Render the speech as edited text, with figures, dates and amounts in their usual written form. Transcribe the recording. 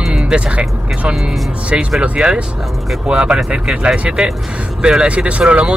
DSG, que son 6 velocidades, aunque pueda parecer que es la de 7, pero la de 7 solo lo